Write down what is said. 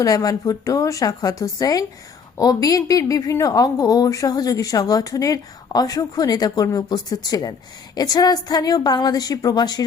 সুলাইমান ভুট্টো, সাখাওয়াত হোসেন ও বিএনপির বিভিন্ন অঙ্গ ও সহযোগী সংগঠনের অসংখ্য নেতাকর্মী উপস্থিত ছিলেন। এছাড়া স্থানীয় বাংলাদেশি প্রবাসী।